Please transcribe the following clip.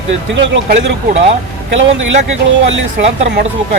ತಿಂಗಳುಗಳು ಕಳೆದರೂ ಕೂಡ ಕೆಲವೊಂದು ಇಲಾಖೆಗಳು ಅಲ್ಲಿ ಸ್ಥಳಾಂತರ ಮಾಡಿಸಬೇಕಾಗಿ.